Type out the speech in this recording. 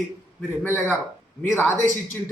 మీరు ఎమ్మెల్యే గారు మీరు ఆదేశించింటే.